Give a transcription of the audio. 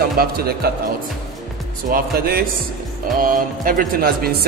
I'm back to the cutout. So after this, everything has been set.